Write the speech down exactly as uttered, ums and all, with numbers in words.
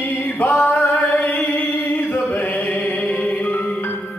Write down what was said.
By the bay.